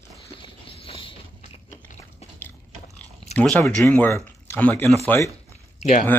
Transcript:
I wish I have a dream where I'm like in a fight. Yeah. And